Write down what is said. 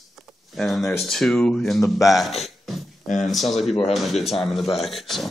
And there's two in the back. And it sounds like people are having a good time in the back. So.